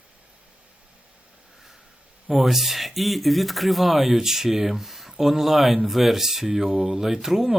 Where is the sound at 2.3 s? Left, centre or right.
Centre.